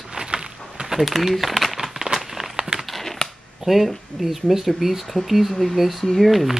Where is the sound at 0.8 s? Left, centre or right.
Centre.